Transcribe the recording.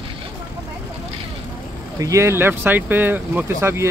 तो ये left side पे मुफ्ती साहब ये।